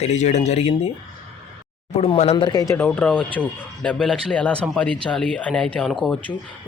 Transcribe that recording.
తెలియజేయడం జరిగింది. ఇప్పుడు మనందరికీ అయితే డౌట్ రావచ్చు, 70 లక్షలు ఎలా సంపాదించాలి అని అయితే అనుకోవచ్చు.